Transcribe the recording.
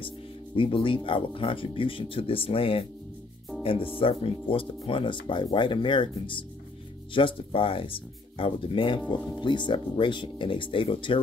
We believe our contribution to this land and the suffering forced upon us by white Americans justifies our demand for complete separation in a state or territory.